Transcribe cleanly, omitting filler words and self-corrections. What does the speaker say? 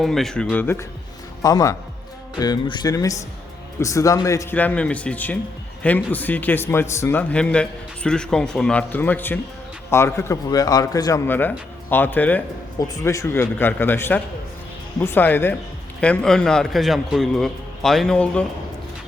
15 uyguladık. Ama müşterimiz ısıdan da etkilenmemesi için hem ısıyı kesme açısından hem de sürüş konforunu arttırmak için arka kapı ve arka camlara ATR 35 uyguladık arkadaşlar. Bu sayede hem önle arka cam koyuluğu aynı oldu.